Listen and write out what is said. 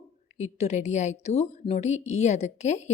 ಹಿಟ್ಟು ರೆಡಿ ಆಯಿತು ನೋಡಿ. ಈ ಅದಕ್ಕೆ.